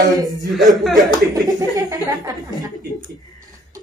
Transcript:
Yo di pou gade.